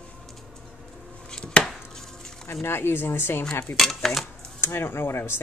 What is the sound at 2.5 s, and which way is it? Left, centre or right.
Speech, left.